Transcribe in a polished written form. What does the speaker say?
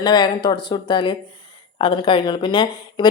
വേഗം തുടച്ചു കൊടുത്താൽ അതിന് കഴിഞ്ഞോളൂ. പിന്നെ ഇവർ.